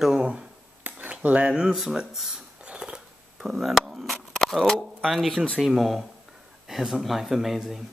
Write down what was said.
Little lens, let's put that on. Oh, and you can see more. Isn't life amazing?